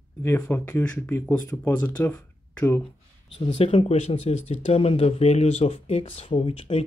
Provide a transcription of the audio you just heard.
Therefore, q should be equals to positive 2. So the second question says, determine the values of x for which h